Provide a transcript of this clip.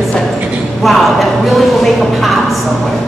It's like, wow, that really will make a pop somewhere.